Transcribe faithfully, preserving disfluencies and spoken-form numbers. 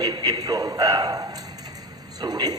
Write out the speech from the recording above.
ปิดดวงตา สู่นิพ